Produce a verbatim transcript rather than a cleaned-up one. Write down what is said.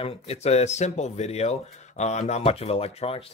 It's a simple video. Uh, I'm not much of an electronics